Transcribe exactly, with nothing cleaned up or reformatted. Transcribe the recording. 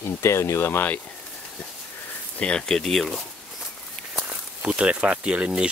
Interni oramai, neanche dirlo, putrefatti all'ennesimo.